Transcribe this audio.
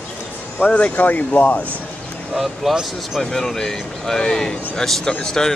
Why do they call you Blas? Blas is my middle name. I started.